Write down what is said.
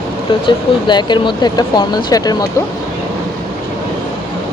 এটা হচ্ছে ফুল ব্ল্যাকের মধ্যে একটা ফর্মাল শার্টের মতো।